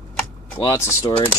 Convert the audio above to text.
Lots of storage.